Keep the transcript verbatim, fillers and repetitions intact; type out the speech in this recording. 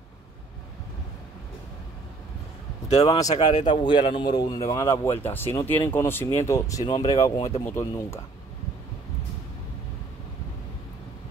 Ustedes van a sacar esta bujía, la número uno, le van a dar vuelta. Si no tienen conocimiento, si no han bregado con este motor nunca.